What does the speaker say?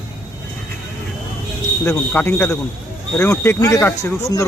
দেখুন কাটিংটা দেখুন, এরকম টেকনিকে কাটছে খুব সুন্দর।